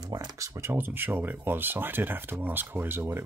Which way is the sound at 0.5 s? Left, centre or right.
Right.